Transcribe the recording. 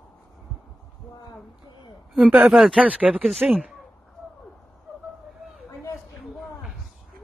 Wow, look at it. And better if I had a telescope, I could have seen. I know it's getting worse.